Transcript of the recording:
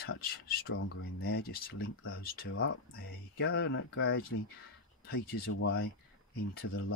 Touch stronger in there just to link those two up. There you go, and it gradually peters away into the